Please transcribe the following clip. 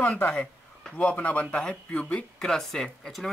बनता है? वो अपना बनता है प्यूबिक क्रस्ट से। एक्चुअली।